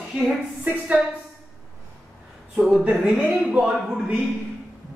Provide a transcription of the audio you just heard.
She hits 6 times. So the remaining ball would be